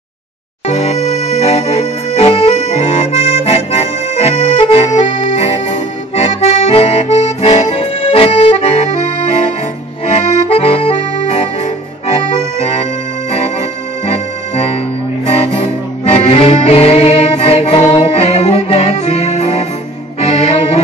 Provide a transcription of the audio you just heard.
Temps de poca abundància i algú.